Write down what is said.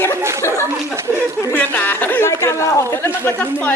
เพื่อนหนา รายการเราออกจะติดเด็กนิดนึง